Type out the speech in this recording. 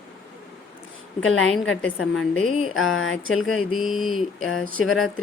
ఇంకా లైన్ కట్టేసామండి. యాక్చువల్గా ఇది శివరాత్రి.